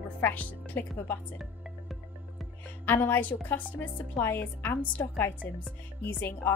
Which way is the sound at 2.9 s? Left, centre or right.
Left.